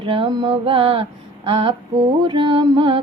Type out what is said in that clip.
રમવા આપું.